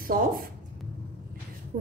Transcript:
सौंफ।